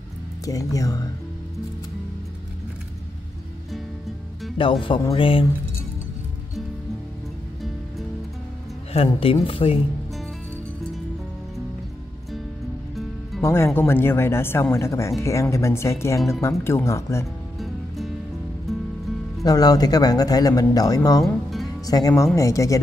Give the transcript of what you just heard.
Chả giò, đậu phộng rang, hành tím phi. Món ăn của mình như vậy đã xong rồi đó các bạn. Khi ăn thì mình sẽ chan nước mắm chua ngọt lên. Lâu lâu thì các bạn có thể là mình đổi món sang cái món này cho gia đình.